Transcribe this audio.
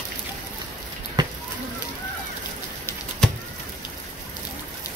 (no speech)